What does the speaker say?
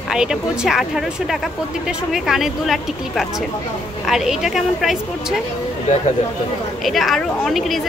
আর এটা পড়ছে 1800 টাকা। প্রত্যেকটার সঙ্গে কানের দুল আর টিকলি পাচ্ছেন। আর এইটা কেমন প্রাইস পড়ছে? এটা 1000 টাকা। এটা আরও অনেক।